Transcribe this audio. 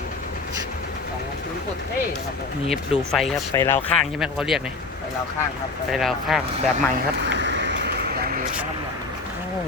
ของพื้นโคตรเท่นะครับผม นี่ดูไฟครับ ไฟราวข้างใช่ไหมเขาเรียกเนี่ย ไฟราวข้างครับ ไฟราวข้างแบบใหม่ครับ ยางเบรกนะครับ โอ้